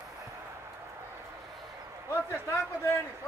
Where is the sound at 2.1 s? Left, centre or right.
Left.